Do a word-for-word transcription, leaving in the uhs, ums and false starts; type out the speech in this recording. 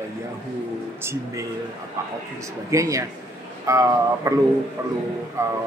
Yahoo, Gmail, apa Outlook sebagainya, uh, perlu perlu uh,